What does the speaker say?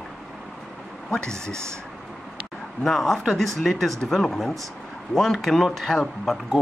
What is this? Now, after these latest developments, one cannot help but go